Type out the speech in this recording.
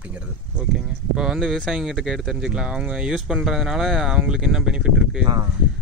அப்படிங்கிறது. ஓகேங்க. இப்போ வந்து விவசாயிங்கிட்ட கேட்டு தெரிஞ்சுக்கலாம், அவங்க யூஸ் பண்ணுறதுனால அவங்களுக்கு என்ன பெனிஃபிட் இருக்குது.